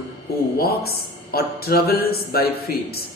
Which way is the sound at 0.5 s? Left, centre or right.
Left.